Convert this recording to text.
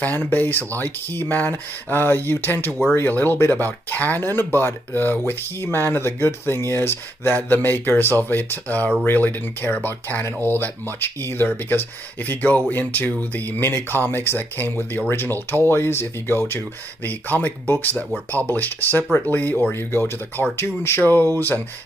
Fan base like He-Man, you tend to worry a little bit about canon, but with He-Man, the good thing is that the makers of it really didn't care about canon all that much either, because if you go into the mini-comics that came with the original toys, if you go to the comic books that were published separately, or you go to the cartoon shows and